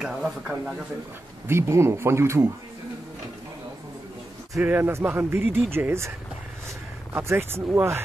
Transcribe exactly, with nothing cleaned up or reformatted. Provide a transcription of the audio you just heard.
Klar, für Karl Lagerfeld. Wie Bono von U zwei. Wir werden das machen wie die D Js. Ab sechzehn Uhr.